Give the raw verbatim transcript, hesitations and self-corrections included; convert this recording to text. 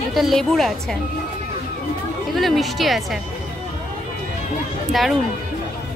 এটা লেবুর আচার, এগুলো মিষ্টি আচার, দারুণ।